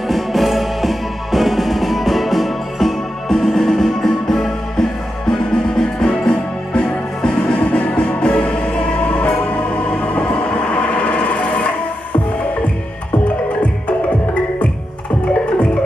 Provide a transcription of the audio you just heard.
(no speech)